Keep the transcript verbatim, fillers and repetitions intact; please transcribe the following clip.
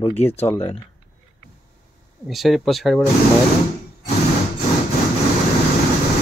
Gauge चल्दैन। यसरी पछाडिबाट घुमाएर।